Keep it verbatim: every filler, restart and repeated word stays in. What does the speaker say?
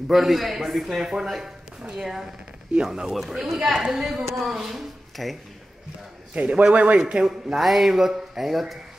Brother be, brother be playing Fortnite? Yeah. You don't know what, bro. Then we got the living room. Okay. Okay. Wait, wait, wait. Can we, nah, I ain't even go. I ain't go.